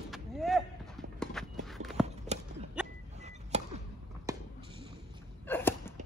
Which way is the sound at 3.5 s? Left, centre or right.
Centre.